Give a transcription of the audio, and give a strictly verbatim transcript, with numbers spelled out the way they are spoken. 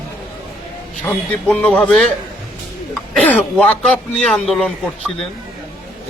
শান্তিপূর্ণভাবে ওয়াকফ নিয়ে আন্দোলন করছিলেন।